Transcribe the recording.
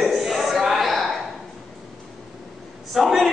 So many